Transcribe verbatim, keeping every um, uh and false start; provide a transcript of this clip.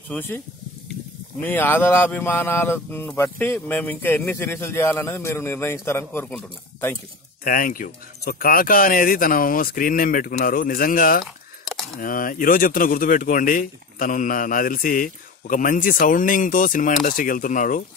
చూసి మీ ఆదరాభిమానాలను బట్టి మేము ఇంకా ఎన్ని సిరీస్లు చేయాలనేది మీరు నిర్ణయిస్తారని కోరుకుంటున్నా. Thank you. Thank you. So కాకా అనేది తన స్క్రీన్ నేమ్ పెట్టుకున్నారు. నిజంగా ఆ, ఈరోజు చెప్తున్నా గుర్తుపెట్టుకోండి, తను నా- నాకు తెలిసి ఒక మంచి సౌండింగ్తో సినిమా ఇండస్ట్రీకి వెళ్తున్నాడు.